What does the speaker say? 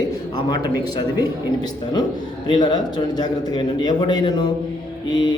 ఆ మాట మీకు చదివి వినిపిస్తాను. ప్రియులారా చూడండి, జాగ్రత్తగా వినండి. ఎవడైనను ఈ